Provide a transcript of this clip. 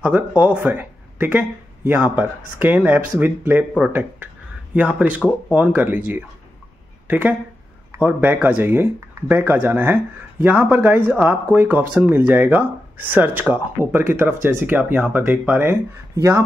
अगर ऑफ है, ठीक है, यहाँ पर scan apps with Play Protect, यहाँ पर इसको ऑन कर लीजिए, ठीक है, और बैक आ जाइए। बैक आ जाना है। यहाँ पर गाइज आपको एक ऑप्शन मिल जाएगा सर्च का ऊपर की तरफ, जैसे कि आप यहाँ पर देख पा रहे हैं। यहाँ।